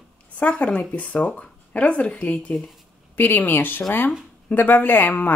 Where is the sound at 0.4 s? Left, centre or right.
Left.